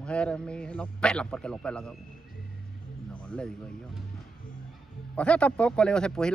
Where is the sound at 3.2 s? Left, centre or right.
Centre.